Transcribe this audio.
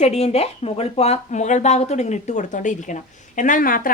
ചെടീന്റെ മുകൾ ഭാഗത്തോട് ഇങ്ങനെ ഇട്ട് കൊടുത്തോണ്ടേ ഇരിക്കണം. എന്നാൽ മാത്രം.